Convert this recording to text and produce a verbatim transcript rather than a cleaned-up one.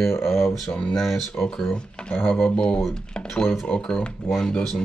Here I have some nice okra. I have about twelve okra, one dozen.